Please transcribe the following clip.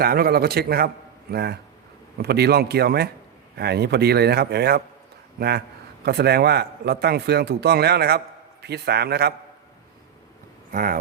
3แล้วก็เราก็เช็คนะครับนะ มันพอดีร่องเกลียวไหมอย่างนี้พอดีเลยนะครับเห็นไหมครับนะก็แสดงว่าเราตั้งเฟืองถูกต้องแล้วนะครับพีท3นะครับ